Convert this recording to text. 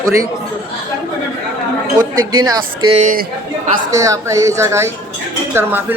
করি। প্রত্যেক দিন আজকে আজকে আপনার এই জায়গায় ইফতার মাহফিল।